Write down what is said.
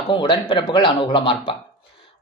இருக்கும். உடன்பிறப்புகள் அனுகூலமாக இருப்பார்.